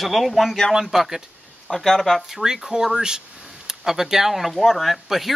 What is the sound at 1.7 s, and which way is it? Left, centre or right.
Speech, centre.